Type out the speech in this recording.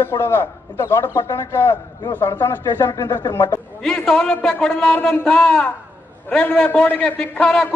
ಕೊಡೋದ ಇಂಥ ದೊಡ್ಡ ಪಟ್ಟಣಕ್ಕ ನೀವು ಸಣ್ಣ ಸಣ್ಣ ಸ್ಟೇಷನ್ ನಿಂದಿರ್ತೀರಿ ಮಟ್ಟ. ಈ ಸೌಲಭ್ಯ ಕೊಡಲಾರ್ದಂತ ರೈಲ್ವೆ ಬೋರ್ಡ್ಗೆ ಧಿಕ್ಕಾರ.